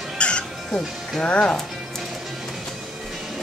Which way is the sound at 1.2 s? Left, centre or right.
Centre.